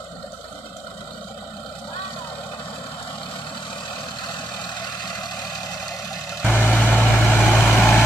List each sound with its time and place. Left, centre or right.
6.4 s vehicle: left
7.3 s vehicle: centre